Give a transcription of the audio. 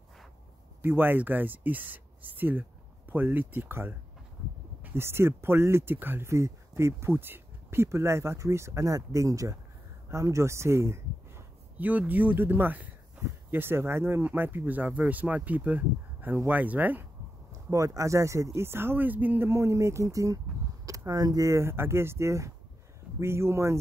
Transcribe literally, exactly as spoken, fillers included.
Be wise, guys. It's still political. It's still political if you, if you put people life at risk and at danger. I'm just saying. You, you do the math yourself. I know my people are very smart people and wise, right? But as I said, it's always been the money making thing, and uh, I guess the we humans.